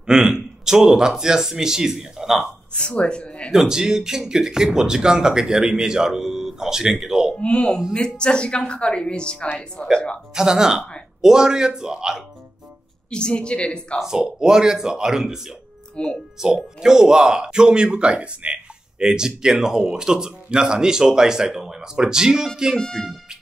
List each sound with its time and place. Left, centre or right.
0.0 s speech: centre
3.0 s speech: left
3.5 s speech: centre
7.3 s speech: left
10.3 s speech: centre
13.1 s speech: centre
13.9 s speech: centre
16.0 s speech: left
16.3 s speech: centre
22.8 s speech: centre